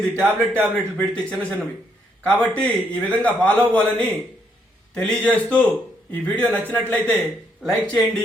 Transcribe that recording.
ట్యాబ్లెట్లు పెడితే చిన్న చిన్నవి. కాబట్టి ఈ విధంగా ఫాలో అవ్వాలని తెలియజేస్తూ ఈ వీడియో నచ్చినట్లయితే లైక్ చేయండి.